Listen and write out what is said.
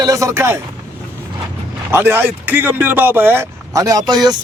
केल्यासारखं आहे आणि हा इतकी गंभीर बाब आहे. आणि आता हे.